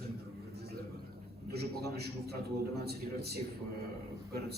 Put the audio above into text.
This level. Дуже погано, що ми втратили 11 гравців перед.